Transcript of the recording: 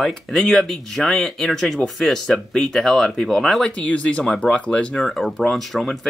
And then you have the giant interchangeable fist to beat the hell out of people. And I like to use these on my Brock Lesnar or Braun Strowman